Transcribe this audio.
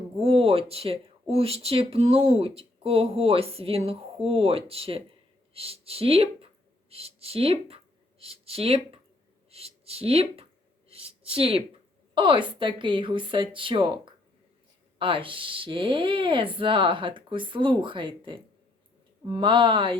Гоче, ущипнуть когось він хоче. Щіп, щіп, щіп, щіп, щіп. Ось такий гусачок. А ще загадку слухайте. Має.